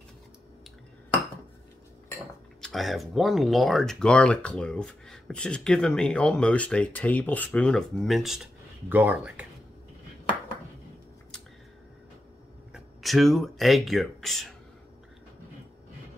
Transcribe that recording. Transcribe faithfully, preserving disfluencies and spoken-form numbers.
I have one large garlic clove, which has given me almost a tablespoon of minced garlic. Two egg yolks.